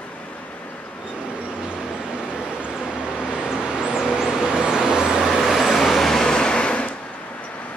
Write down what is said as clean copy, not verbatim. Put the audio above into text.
(no speech)